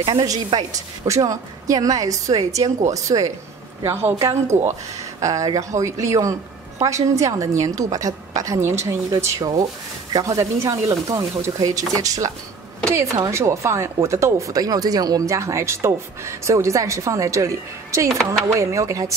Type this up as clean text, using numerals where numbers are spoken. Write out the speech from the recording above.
Energy Bite，我是用燕麦碎、坚果碎，然后干果，然后利用花生酱的粘度把它粘成一个球，然后在冰箱里冷冻以后就可以直接吃了。这一层是我放我的豆腐的，因为我最近我们家很爱吃豆腐，所以我就暂时放在这里。这一层呢，我也没有给它。